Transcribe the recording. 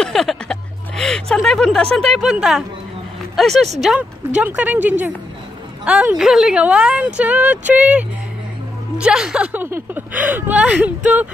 Saan tayo punta? Saan tayo punta? Ay, sus, jump. Jump ka rin, Ginger. Ang galing ah. 1, 2, 3. Jump! 1, 2.